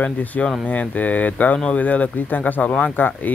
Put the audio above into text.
Bendiciones, mi gente. Traigo un nuevo video de Cristian Casablanca.